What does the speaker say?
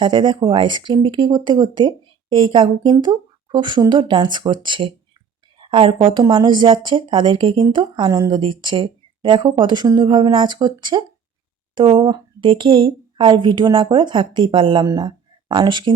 সাথে দেখো আইসক্রিম বিক্রি করতে করতে এই কাকু কিন্তু খুব সুন্দর ডান্স করছে, আর কত মানুষ যাচ্ছে তাদেরকে কিন্তু আনন্দ দিচ্ছে। দেখো কত সুন্দরভাবে নাচ করছে। তো দেখেই আর ভিডিও না করে থাকতেই পারলাম না। মানুষ কিন্তু।